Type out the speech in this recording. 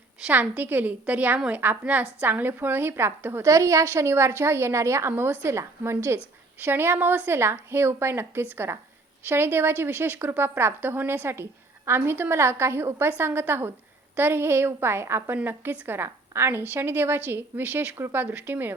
शांती केली तर यामुळे आपणास चांगले फळही प्राप्त होते. तर या शनिवारच्या येणाऱ्या अमावस्येला म्हणजेच शनी अमावस्येला हे उपाय नक्कीच करा. शनिदेवाची विशेष कृपा प्राप्त होण्यासाठी आम्ही तुम्हाला काही उपाय सांगत आहोत, तर हे उपाय आपण नक्कीच करा आणि शनिदेवाची विशेष कृपा दृष्टी मिळवा.